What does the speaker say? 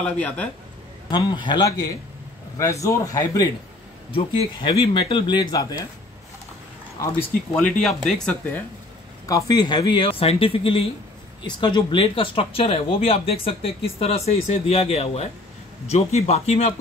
वाला भी आता है। हम हेला के रेजोर हाइब्रिड, जो कि एक heavy metal blades आते हैं, आप इसकी क्वालिटी आप देख सकते हैं, काफ़ी हैवी है। साइंटिफिकली इसका जो ब्लेड का स्ट्रक्चर है वो भी आप देख सकते हैं किस तरह से इसे दिया गया हुआ है, जो कि बाकी में आपको।